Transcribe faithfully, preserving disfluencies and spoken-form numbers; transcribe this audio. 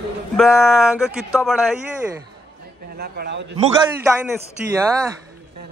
Bang कितना बड़ा है ये, पहला पड़ाव मुगल डायनेस्टी है।